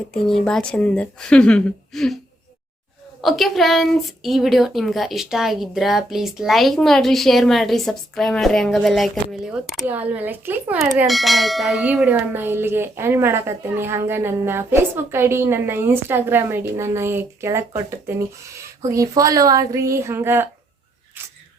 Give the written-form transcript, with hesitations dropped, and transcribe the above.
ಭಾಳ ಚಂದ. Okay friends, ಈ ವಿಡಿಯೋ ನಿಮ್ಗೆ ಇಷ್ಟ ಆಗಿದ್ರೆ ಪ್ಲೀಸ್ ಲೈಕ್ ಮಾಡಿರಿ, ಶೇರ್ ಮಾಡಿರಿ, ಸಬ್ಸ್ಕ್ರೈಬ್ ಮಾಡಿರಿ. ಹಂಗೆ ಬೆಲ್ ಐಕನ್ ಮೇಲೆ ಒತ್ತಿ ಆಲ್ ಮೇಲೆ ಕ್ಲಿಕ್ ಮಾಡಿರಿ ಅಂತ ಹೇಳ್ತಾ ಈ ವಿಡಿಯೋವನ್ನು ಇಲ್ಲಿಗೆ ಎಂಡ್ ಮಾಡಕತ್ತೀನಿ. ಹಂಗೆ ನನ್ನ ಫೇಸ್ಬುಕ್ ಐಡಿ, ನನ್ನ ಇನ್ಸ್ಟಾಗ್ರಾಮ್ ಐಡಿ ನನ್ನ ಕೆಳಗೆ ಕೊಟ್ಟಿರ್ತೀನಿ, ಹೋಗಿ ಫಾಲೋ ಆಗ್ರಿ. ಹಂಗೆ.